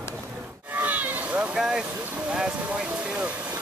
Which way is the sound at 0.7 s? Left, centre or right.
Right.